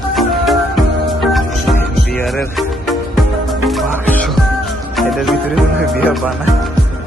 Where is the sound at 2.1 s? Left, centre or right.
Centre.